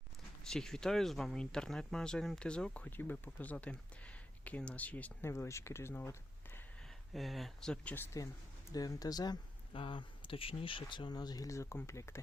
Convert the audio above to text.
Всіх вітаю, з вами інтернет-магазин МТЗОК. Хотів би показати, який у нас є невеличкий різновид запчастин до МТЗ, а точніше, це у нас гільзокомплекти.